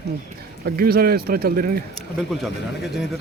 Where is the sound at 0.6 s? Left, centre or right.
Right.